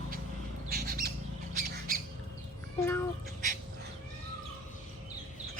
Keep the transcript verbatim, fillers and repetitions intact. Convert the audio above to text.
No.